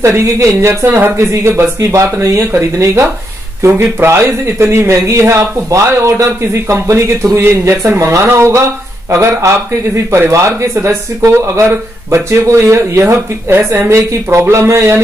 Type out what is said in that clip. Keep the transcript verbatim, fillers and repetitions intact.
तरीके के इंजेक्शन हर किसी के बस की बात नहीं है खरीदने का, क्योंकि प्राइस इतनी महंगी है। आपको बाय ऑर्डर किसी कंपनी के थ्रू ये इंजेक्शन मंगाना होगा। अगर आपके किसी परिवार के सदस्य को, अगर बच्चे को यह, यह S M A की प्रॉब्लम है, यानी।